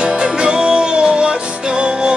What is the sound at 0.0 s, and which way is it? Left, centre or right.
Music, right.